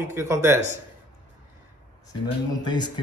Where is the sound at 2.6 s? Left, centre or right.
Centre.